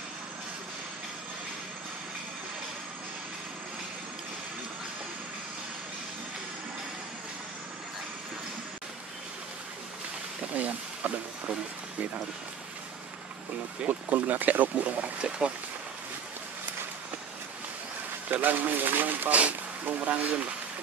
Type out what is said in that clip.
កាត់អីអត់ដឹងព្រមមានថាគុណណាធ្លាក់រកមុខរងបារាំងចេះធ្ងន់ ទៅឡើងមិញឡើងបោរងបារាំងលឿន។